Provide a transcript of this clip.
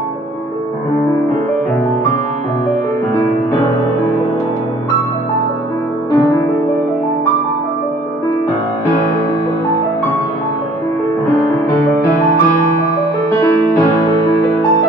(no speech)